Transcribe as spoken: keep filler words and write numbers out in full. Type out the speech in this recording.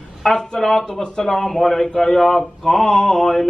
अस्सलातु वस्सलामु अलैका या कायम।